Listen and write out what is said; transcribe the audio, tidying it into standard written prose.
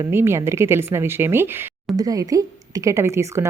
మీ అందరికీ తెలిసిన విషయమే. ముందుగా అయితే టికెట్ అవి తీసుకున్న.